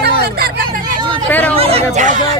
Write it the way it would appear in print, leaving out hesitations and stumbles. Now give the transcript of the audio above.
Pero lo que pasa